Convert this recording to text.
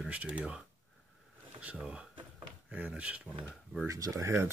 Studio. So, and it's just one of the versions that I had.